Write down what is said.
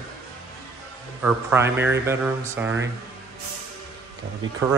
Or primary bedroom, sorry. Gotta be correct.